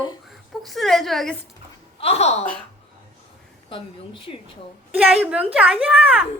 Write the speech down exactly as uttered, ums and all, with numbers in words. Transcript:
복수를 해줘야겠어. 아. 난 명치를 쳐. 야, 이거 명치 아니야.